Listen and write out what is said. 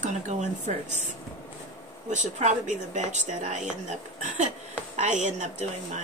Gonna go in first, which will probably be the batch that I end up doing my.